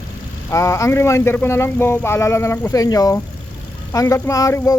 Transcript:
Ang reminder ko na lang po, paalala na lang po sa inyo, hanggat maaari po,